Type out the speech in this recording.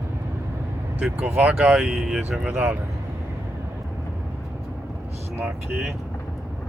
Tylko waga i jedziemy dalej. Znaki.